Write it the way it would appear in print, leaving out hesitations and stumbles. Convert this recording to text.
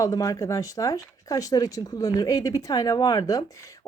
Aldım arkadaşlar. Kaşlar için kullanıyorum. Evde bir tane vardı.